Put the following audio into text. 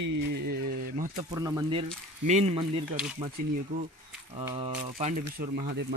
महत्त्वपूर्ण मन्दिर, मेन मन्दिरका रूपमा चिनिएको पाण्डवेश्वर महादेव।